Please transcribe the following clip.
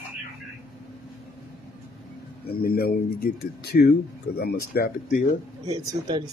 Let me know when you get to 2, because I'm going to stop it there. Hit 2:30.